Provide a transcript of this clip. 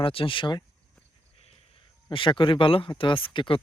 আছেন সবাই? আশা করি ভালো। তো আজকে।